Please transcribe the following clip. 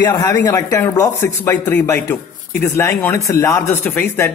We are having a rectangle block 6 by 3 by 2. It is lying on its largest face, that